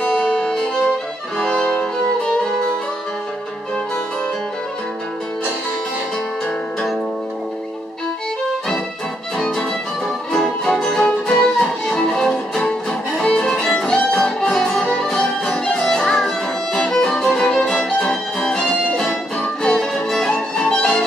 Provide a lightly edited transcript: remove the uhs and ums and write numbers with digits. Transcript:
(no speech)